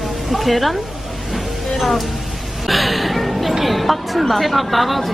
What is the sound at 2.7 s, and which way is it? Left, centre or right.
Music, centre.